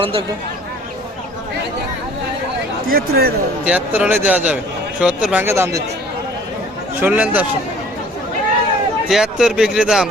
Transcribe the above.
তো একটু। 73 হলে দেওয়া যাবে, 70 ভাঙে দাম দিচ্ছে। শুনলেন দর্শক, 73 বিক্রি দাম।